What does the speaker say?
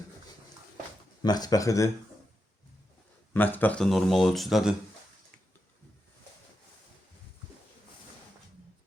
Mətbəxidir. Mətbəx də normal ölçüdədir.